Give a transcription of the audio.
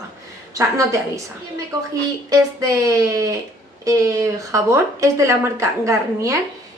O sea, no te avisa. Me cogí este jabón, es de la marca Garnier.